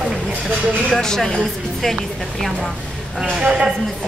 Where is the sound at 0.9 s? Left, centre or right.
Centre.